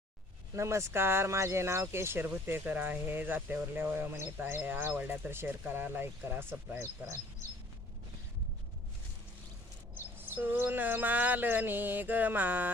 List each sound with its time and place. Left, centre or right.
0.5 s speech: right
10.2 s speech: right